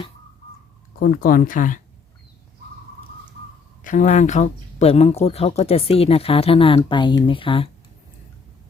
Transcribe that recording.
คนก่อนค่ะ ข้างล่างเขาเปลือกมังคุดเขาก็จะซีดนะคะ ถ้านานไปเห็นไหมคะ